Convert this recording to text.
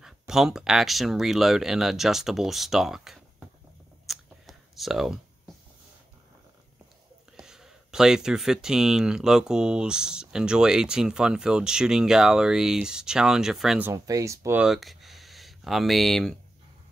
Pump action reload and adjustable stock. So, play through 15 locals, enjoy 18 fun-filled shooting galleries, challenge your friends on Facebook. I mean,